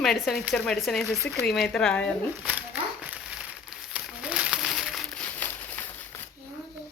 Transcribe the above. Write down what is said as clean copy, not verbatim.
Medicine ఇచ్చారు, medicine వేసేసి cream అయితే రాయాలి.